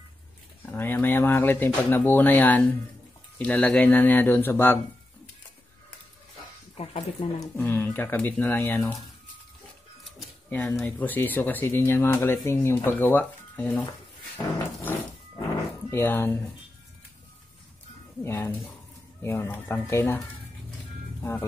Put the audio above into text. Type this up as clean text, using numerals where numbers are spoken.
Maya maya mga kaliting, pag nabuo na yan, ilalagay na niya doon sa bag. Kakabit na natin. Kakabit na lang yan, oh. Yan, may proseso kasi din yan mga kaliting, yung paggawa. Ayan, oh. Yan. Yan. Yan, oh, tangkay na. Mga